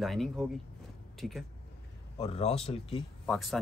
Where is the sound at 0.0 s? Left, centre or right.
Centre.